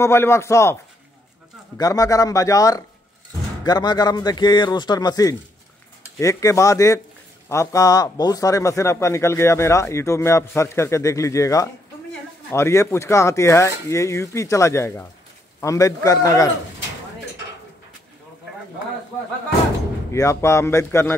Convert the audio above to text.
Mobile workshop, गर्मा गर्म बाजार, गर्मा गर्म। देखिए ये रोस्टर मशीन, एक के बाद एक आपका बहुत सारे मशीन आपका निकल गया मेरा। यूट्यूब में आप सर्च करके देख लीजिएगा। और ये पुचका हाथी है, ये यूपी चला जाएगा, अंबेडकर नगर। ये आपका अंबेडकर नगर।